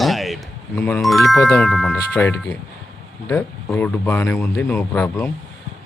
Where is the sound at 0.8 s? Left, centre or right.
Centre.